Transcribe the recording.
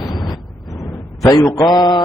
فيقال.